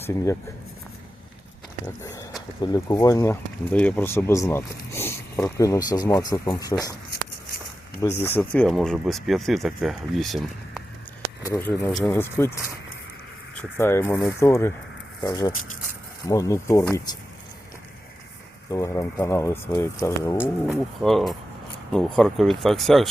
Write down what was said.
Всім, як ото лікування дає про себе знати. Прокинувся з Максиком щось без 10, а може без 5, таке 8. Дружина вже не спить, читає монітори, каже, моніторить телеграм-канали свої, каже, ну, у Харкові так сяк.